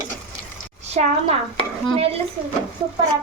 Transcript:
Shyama, smell super.